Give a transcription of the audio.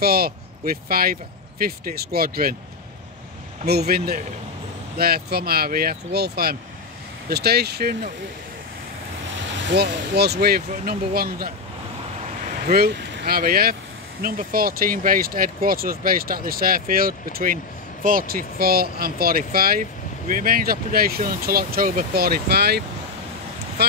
With 550 Squadron moving there from RAF Waltham. The station was with number 1 Group RAF. Number 14 based headquarters was based at this airfield between 44 and 45. It remains operational until October 45.